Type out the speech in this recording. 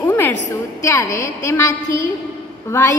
ઉમેરશું ત્યારે તેમાંથી વાયુ.